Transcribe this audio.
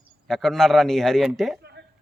ఎక్కడున్నాడు రా నీ హరి అంటే?